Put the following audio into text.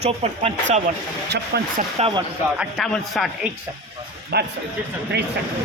54, 55, 56, 57, 58, 60, 61, 62, 63.